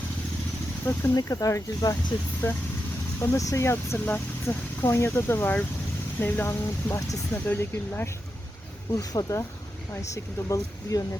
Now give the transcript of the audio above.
Bakın ne kadar gül bahçesi. Bana şeyi hatırlattı. Konya'da da var Mevlana'nın bahçesinde böyle güller. Urfa'da aynı şekilde Balıklı Gölet.